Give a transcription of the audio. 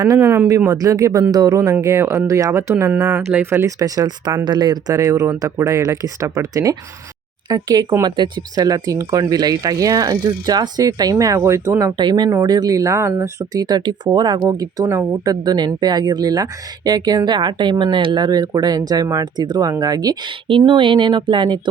ನನ್ನನ್ನು ನಂಬಿ ಮೊದಲಿಗೆ ಬಂದವರು ನನಗೆ ಒಂದು ಯಾವತ್ತೂ ನನ್ನ ಲೈಫಲ್ಲಿ ಸ್ಪೆಷಲ್ ಸ್ಥಾನದಲ್ಲೇ ಇರ್ತಾರೆ ಇವರು ಅಂತ ಕೂಡ ಹೇಳೋಕ್ಕೆ ಇಷ್ಟಪಡ್ತೀನಿ. ಕೇಕು ಮತ್ತು ಚಿಪ್ಸ್ ಎಲ್ಲ ತಿನ್ಕೊಂಡ್ವಿ ಲೈಟಾಗಿ. ಅದು ಜಾಸ್ತಿ ಟೈಮೇ ಆಗೋಯ್ತು, ನಾವು ಟೈಮೇ ನೋಡಿರಲಿಲ್ಲ. ಆಲ್ಮೋಸ್ಟ್ 3:34 ಆಗೋಗಿತ್ತು. ನಾವು ಊಟದ್ದು ನೆನಪೇ ಆಗಿರಲಿಲ್ಲ, ಯಾಕೆಂದರೆ ಆ ಟೈಮನ್ನು ಎಲ್ಲರೂ ಕೂಡ ಎಂಜಾಯ್ ಮಾಡ್ತಿದ್ರು. ಹಂಗಾಗಿ ಇನ್ನೂ ಏನೇನೋ ಪ್ಲ್ಯಾನ್ ಇತ್ತು.